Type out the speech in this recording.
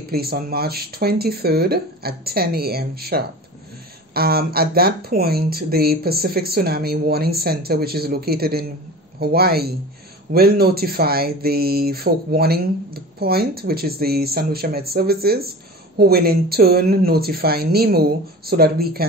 Place on March 23rd at 10 a.m. sharp. At that point, the Pacific Tsunami Warning Center, which is located in Hawaii, will notify the folk warning point, which is the St. Lucia Met Services, who will in turn notify NEMO so that we can